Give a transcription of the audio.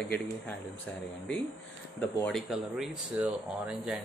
Venkatagiri handloom sari అండి. The body colour is orange and.